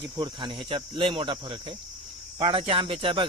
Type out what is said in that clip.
फोड खाणे ह्याच्यात लय मोठा फरक आहे. पाडाच्या आंब्याच्या बघ.